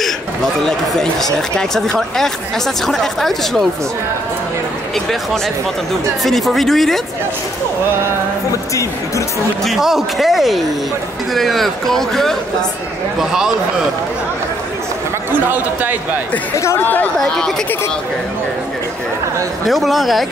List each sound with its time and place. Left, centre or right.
1.3 s speech: centre
6.2 s speech: centre
9.7 s speech: centre
13.2 s a man's voice: centre
15.3 s a man's voice: right
16.5 s speech: left
16.8 s speech: left
19.6 s speech: centre